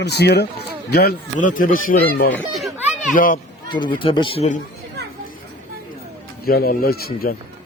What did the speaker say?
Misin yere? Gel buna tebeşir verin bana. Ya dur bir tebeşir vereyim. Gel Allah için gel.